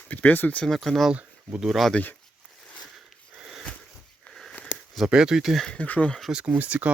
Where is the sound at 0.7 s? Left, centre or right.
Centre.